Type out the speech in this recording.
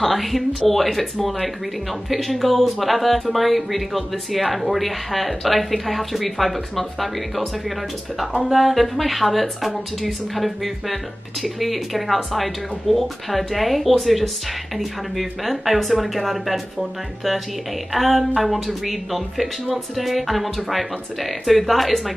Behind, or if it's more like reading non-fiction goals, whatever. For my reading goal this year, I'm already ahead, but I think I have to read 5 books a month for that reading goal, so I figured I'd just put that on there. Then for my habits, I want to do some kind of movement, particularly getting outside, doing a walk per day, also just any kind of movement. I also want to get out of bed before 9:30 a.m. I want to read non-fiction once a day, and I want to write once a day. So that is my